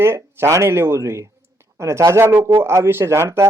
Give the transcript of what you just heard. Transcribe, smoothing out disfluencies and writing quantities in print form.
જાણી લેવું જોઈએ અને ઝાઝા લોકો આ વિશે જાણતા.